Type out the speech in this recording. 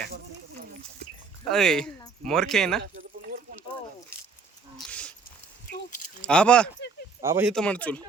अय मोरखे आहे ना आबा? आबा, इथं म्हण चुल.